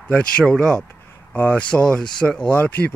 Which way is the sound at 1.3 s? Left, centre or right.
Left.